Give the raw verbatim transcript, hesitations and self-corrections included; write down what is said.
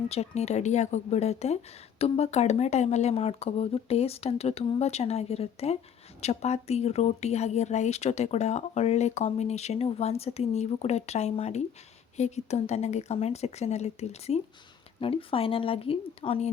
Chutney ready ಆಗೋಗ್ಬಿಡುತ್ತೆ. ತುಂಬ ಕಡಿಮೆ ಟೈಮಲ್ಲೇ ಮಾಡ್ಕೋಬೋದು. ಟೇಸ್ಟ್ ಅಂತೂ ತುಂಬ ಚೆನ್ನಾಗಿರುತ್ತೆ. ಚಪಾತಿ, ರೋಟಿ ಹಾಗೆ ರೈಸ್ ಜೊತೆ ಕೂಡ ಒಳ್ಳೆ ಕಾಂಬಿನೇಷನ್ನು. ಒಂದು ಸತಿ ನೀವು ಕೂಡ ಟ್ರೈ ಮಾಡಿ ಹೇಗಿತ್ತು ಅಂತ ನನಗೆ ಕಮೆಂಟ್ ಸೆಕ್ಷನಲ್ಲಿ ತಿಳಿಸಿ. ನೋಡಿ, ಫೈನಲ್ ಆಗಿ ಆನಿಯನ್.